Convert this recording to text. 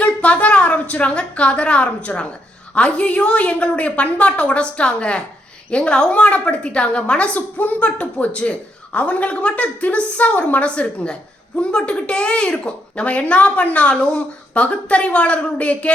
பதற ஆரம்பிச்சுறாங்க, கதற ஆரம்பிச்சுறாங்க. ஐயோ எங்களுடைய பண்பாட்டை உடச்சிட்டாங்க, எங்களை அவமானப்படுத்திட்டாங்க, மனசு புண்பட்டு போச்சு. அவங்களுக்கு மட்டும் தினுசா ஒரு மனசு இருக்குங்க, புண்பட்டுக்கிட்டே இருக்கும். நம்ம என்ன பண்ணாலும் பகுத்தறிவாளர்களுடைய